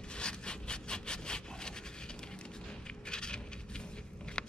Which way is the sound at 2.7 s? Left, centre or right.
Left.